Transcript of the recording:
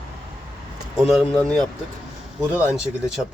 Onarımlarını yaptık. Burada da aynı şekilde çat.